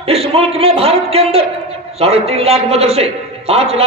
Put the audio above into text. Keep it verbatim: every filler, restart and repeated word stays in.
इस मुल्क में, भारत के अंदर साढ़े तीन लाख मदरसे, पांच लाख।